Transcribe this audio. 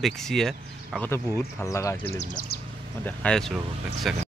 দেখছিয়ে, আগতে বহুত ভাল লগা আছিল এইবিলাক। মই দেখাই আছোঁ, ৰ'ব এক ছেকেণ্ড।